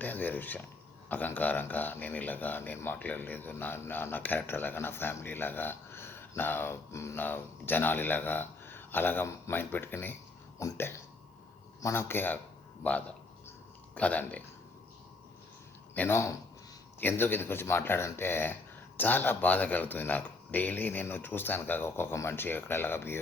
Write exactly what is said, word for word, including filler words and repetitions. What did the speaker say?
అది వేరే విషయం. అహంకారంగా నేను ఇలాగా, నేను మాట్లాడలేదు, నా నా నా క్యారెక్టర్ లాగా, నా ఫ్యామిలీ లాగా, నా నా జనాలు ఇలాగా, అలాగా మైండ్ పెట్టుకుని ఉంటే మనకే బాధ కదండి. నేను ఎందుకు ఇది గురించి మాట్లాడంటే చాలా బాధ కలుగుతుంది నాకు. డైలీ నేను చూస్తాను కాక ఒక్కొక్క మనిషి ఎక్కడ ఎలాగా బిహేవ్.